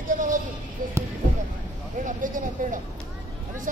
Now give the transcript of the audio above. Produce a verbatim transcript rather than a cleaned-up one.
Fair enough, fair enough, fair enough.